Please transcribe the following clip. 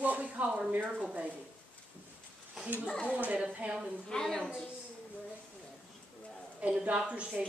What we call our miracle baby. He was born at a pound and 3 ounces. And the doctors gave